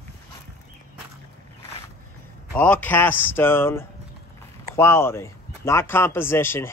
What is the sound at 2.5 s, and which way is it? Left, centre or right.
Speech, centre.